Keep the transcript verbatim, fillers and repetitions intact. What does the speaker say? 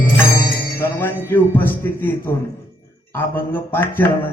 सर्वांची उपस्थितीतून अभंग पाच चरण.